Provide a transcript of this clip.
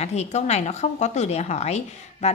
Thì câu này nó không có từ để hỏi. Và.